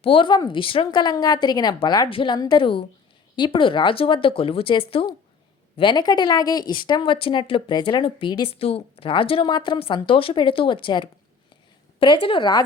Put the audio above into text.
పూర్వం విశృంఖలంగా తిరిగిన బలాఢ్యులందరూ ఇప్పుడు రాజు వద్ద కొలువు చేస్తూ వెనకటిలాగే ఇష్టం వచ్చినట్లు ప్రజలను పీడిస్తూ రాజును మాత్రం సంతోషపెడుతూ వచ్చారు. ప్రజలు.